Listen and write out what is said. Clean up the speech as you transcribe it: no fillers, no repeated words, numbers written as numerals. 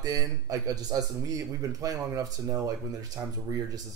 In, like just us, and we've been playing long enough to know like when there's times where we are just as